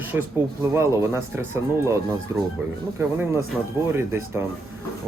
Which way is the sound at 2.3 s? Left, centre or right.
Centre.